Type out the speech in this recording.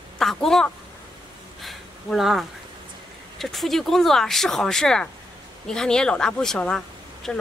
打工。五郎，这出去工作啊是好事，你看你也老大不小了，这。